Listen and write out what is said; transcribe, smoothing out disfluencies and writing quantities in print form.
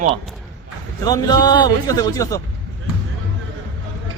죄송합니다. 못 찍었어요, 못 찍었어.